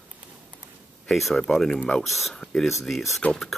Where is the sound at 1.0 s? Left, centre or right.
Centre.